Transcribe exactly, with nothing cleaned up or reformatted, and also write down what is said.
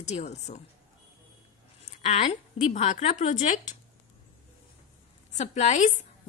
Also. And the Bhakra project supplies.